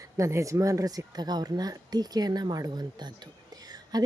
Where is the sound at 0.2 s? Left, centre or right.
Right.